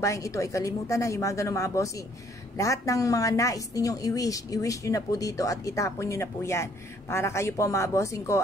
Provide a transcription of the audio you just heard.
Babaeng ito ay kalimutan na, yung mga ganun, mga bossing. Lahat ng mga nais ninyong i-wish, i-wish nyo na po dito at itapon nyo na po yan. Para kayo po, mga bossing ko,